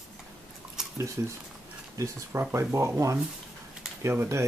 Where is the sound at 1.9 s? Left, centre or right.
Right.